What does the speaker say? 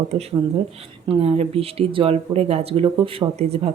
কত সুন্দর বৃষ্টির জল পড়ে গাছগুলো খুব সতেজ ভাব।